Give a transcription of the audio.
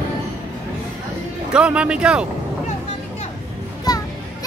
Go, mommy, go. Go, mommy, go. Go.